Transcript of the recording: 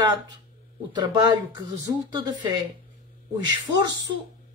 O trabalho que resulta da fé, o esforço.